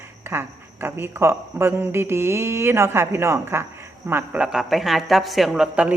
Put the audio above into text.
ค่ะก็วิเคราะห์เบิ่งดีๆเนาะค่ะพี่น้องค่ะ มักแล้วก็ไปหาจับเสียงลอตเตอรี่